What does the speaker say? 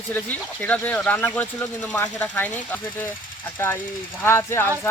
ছেড়েছি, সেটাতে রান্না করেছিল, কিন্তু মা সেটা খায়নি। পেটে একটা ঘা আছে, আলসার।